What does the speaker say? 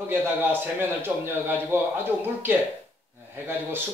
흙에다가 세면을 좀 넣어가지고 아주 묽게 해가지고.